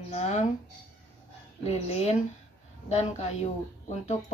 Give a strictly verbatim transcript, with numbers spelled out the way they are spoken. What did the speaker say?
Benang, lilin, dan kayu untuk.